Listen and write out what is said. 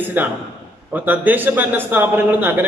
ബേസിലാണ്. അപ്പോൾ തദ്ദേശ ഭരണ സ്ഥാപനങ്ങളും നഗര